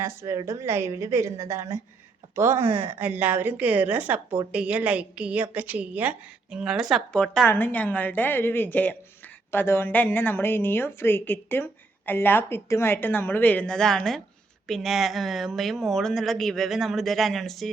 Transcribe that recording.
വേൾഡും ലൈവിൽ വരുന്നതാണ്. അപ്പോൾ എല്ലാവരും കയറുക, സപ്പോർട്ട് ചെയ്യുക, ലൈക്ക് ചെയ്യുക ഒക്കെ ചെയ്യുക. നിങ്ങളുടെ സപ്പോർട്ടാണ് ഞങ്ങളുടെ ഒരു വിജയം. അപ്പോൾ അതുകൊണ്ട് തന്നെ നമ്മൾ ഇനിയും ഫ്രീ കിറ്റും എല്ലാ കിറ്റുമായിട്ട് നമ്മൾ വരുന്നതാണ്. പിന്നെ ഉമ്മയും മോളും എന്നുള്ള ഗിവ് അവേ നമ്മൾ ഇതുവരെ അനൗൺസ്.